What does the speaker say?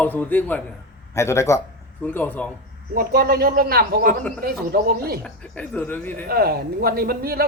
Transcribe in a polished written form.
สูตรที่งวดเนี่ย ให้ตัวใดก็ 092 งวดก่อนเราโยนลงน้ำเพราะว่ามันในสูตรเราบ่มี ไอ้สูตรนี้เนี่ย เอองวดนี้มันมีแล้ว